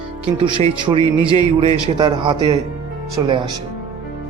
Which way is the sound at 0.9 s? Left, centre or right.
Centre.